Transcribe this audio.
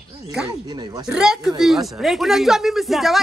Hii Naivasha. Lakeview. Naivasha. Unajua mimi sijawahi.